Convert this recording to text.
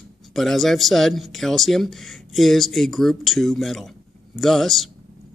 But as I've said, calcium is a group 2 metal. Thus,